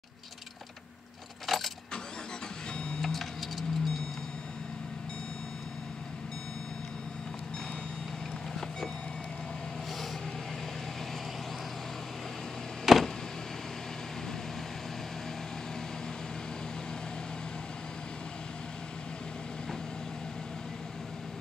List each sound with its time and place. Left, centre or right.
1.5 s vehicle: centre
2.8 s vehicle: centre
3.1 s a sound: centre
12.9 s vehicle: centre